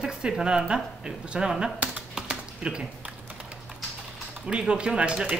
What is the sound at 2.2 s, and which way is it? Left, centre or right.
Typing, centre.